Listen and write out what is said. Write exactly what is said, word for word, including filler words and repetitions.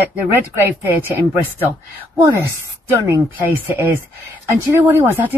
At the Redgrave Theatre in Bristol. What a stunning place it is. And do you know what it was? I did.